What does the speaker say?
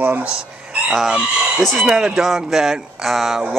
This is not a dog that